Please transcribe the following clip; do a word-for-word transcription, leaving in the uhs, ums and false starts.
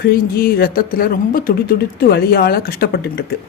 கிழிஞ்சி ரத்தத்தில் ரொம்ப துடி துடித்து வலியால் கஷ்டப்பட்டு இருக்கு.